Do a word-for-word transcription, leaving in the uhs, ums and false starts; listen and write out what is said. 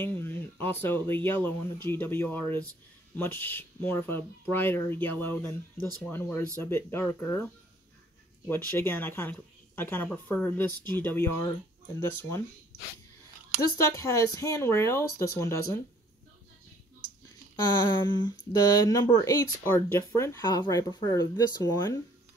And also, the yellow on the G W R is much more of a brighter yellow than this one, where it's a bit darker. Which, again, I kind of I kind of prefer this G W R than this one. This duck has handrails. This one doesn't. Um, the number eights are different. However, I prefer this one.